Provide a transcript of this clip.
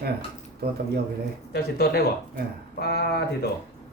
เออ ตัวตะเบียวไปเลย เจ้าสิต้นได้บ่ เออ ป้าที่โต